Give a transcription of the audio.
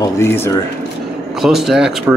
All these are close to expiration.